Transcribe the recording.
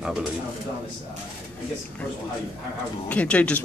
I believe. Adonis, I guess first of all, how Can't Jay just